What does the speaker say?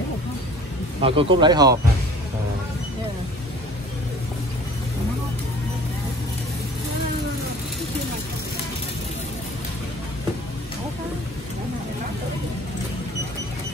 À, cô Cúc lấy hộp hả? À.